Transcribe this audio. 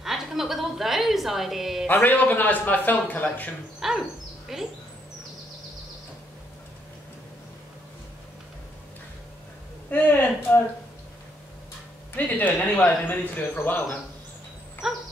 How'd you come up with all those ideas? I reorganised my film collection. Oh, really? Yeah, I needed doing anyway. I've been meaning to do it for a while now. Oh.